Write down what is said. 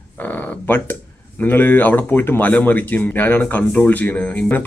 But നിങ്ങൾ അവിടെ പോയിട്ട് മലമറിക്കും, ഞാനാണ് കൺട്രോൾ ചെയ്യുന്നത്, ഇങ്ങനെ.